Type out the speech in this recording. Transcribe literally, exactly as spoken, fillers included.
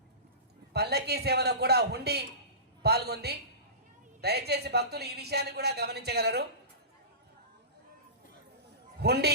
పల్లకీ సేవలో కూడా హుండీ పాల్గొంది. దయచేసి భక్తులు ఈ విషయాన్ని కూడా గమనించగలరు. హుండీ.